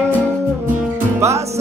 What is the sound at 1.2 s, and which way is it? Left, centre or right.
Music, right.